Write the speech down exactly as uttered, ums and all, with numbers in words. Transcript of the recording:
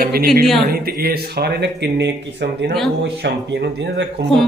लंबी नहीं वीडियो बनानी। ते एह् सारे ना किन्ने किस्म दी ना ओह् चैंपियन होंदी ना ते खुंबां।